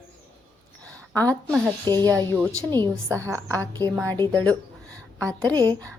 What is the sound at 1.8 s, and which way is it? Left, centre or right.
A woman's voice, centre.